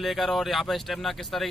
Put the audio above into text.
लेकर और यहाँ पर स्टेमिना किस तरह।